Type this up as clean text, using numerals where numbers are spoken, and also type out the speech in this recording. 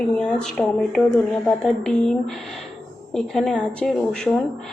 পেঁয়াজ, টমেটো, ধনিয়া পাতা, ডিম, এখানে আছে রসুন।